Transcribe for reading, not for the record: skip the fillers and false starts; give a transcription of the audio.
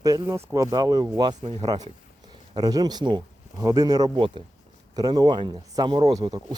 Ретельно складали власний графік. Режим сну, години роботи, тренування, саморозвиток.